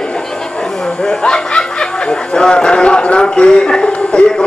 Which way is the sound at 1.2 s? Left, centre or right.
Centre.